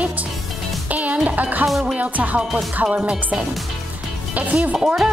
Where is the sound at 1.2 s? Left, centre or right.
Right.